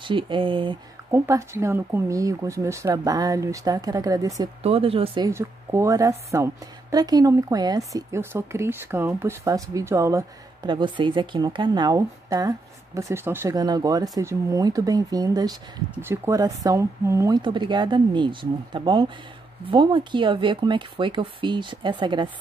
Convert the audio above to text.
Compartilhando comigo os meus trabalhos, tá? Quero agradecer todas vocês de coração. Para quem não me conhece, eu sou Cris Campos, faço videoaula para vocês aqui no canal, tá? Vocês estão chegando agora, sejam muito bem-vindas de coração, muito obrigada mesmo, tá bom? Vamos aqui, ó, ver como é que foi que eu fiz essa gracinha.